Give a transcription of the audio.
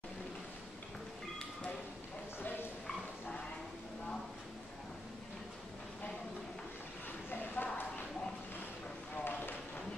Legislation signed into law.